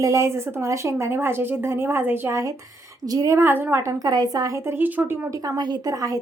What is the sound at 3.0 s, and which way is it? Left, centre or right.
Speech, right.